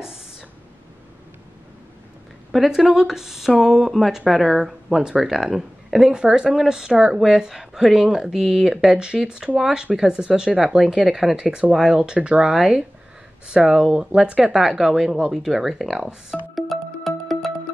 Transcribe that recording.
But it's gonna look so much better once we're done. I think first I'm gonna start with putting the bed sheets to wash because especially that blanket, it kind of takes a while to dry. So let's get that going while we do everything else.